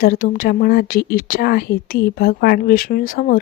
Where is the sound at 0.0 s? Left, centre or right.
Left.